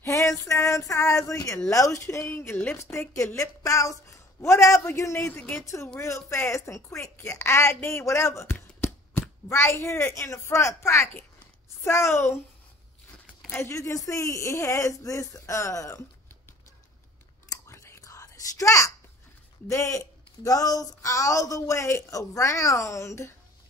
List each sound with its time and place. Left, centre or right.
0.0 s a sound: left
1.7 s speech: left
2.2 s speech: left
13.5 s speech: left
17.6 s whispering: left
19.7 s speech: left